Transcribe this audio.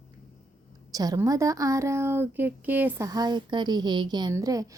ಚರ್ಮದ ಆರೋಗ್ಯಕ್ಕೆ ಸಹಾಯಕಾರಿ ಹೇಗೆ ಅಂದರೆ.